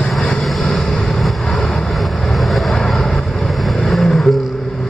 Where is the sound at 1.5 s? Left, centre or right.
Left.